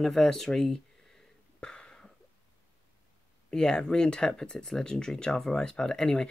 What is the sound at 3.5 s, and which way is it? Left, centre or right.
Speech, centre.